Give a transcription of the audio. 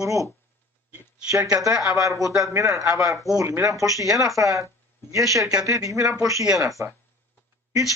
گروه شرکت های ابرقدرت می‌رن، ابرغول می‌رن پشت یه نفر، یه شرکت دیگه می‌رن پشت یه نفر. هیچ.